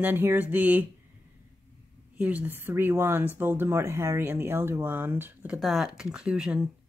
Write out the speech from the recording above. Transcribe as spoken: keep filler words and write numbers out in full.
And then here's the here's the three wands, Voldemort, Harry, and the Elder Wand. Look at that conclusion.